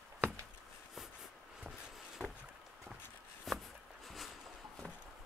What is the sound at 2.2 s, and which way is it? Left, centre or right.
Vehicle, left.